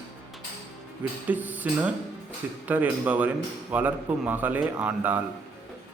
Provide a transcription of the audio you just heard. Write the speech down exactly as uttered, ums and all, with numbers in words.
விட்டுஸ்ணு சித்தர் என்பவரின் வளர்ப்பு மகளே ஆண்டாள்.